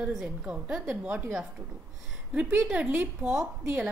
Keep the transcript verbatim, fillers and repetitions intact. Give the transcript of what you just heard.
Is encountered, then what you have to do? Repeatedly pop the element.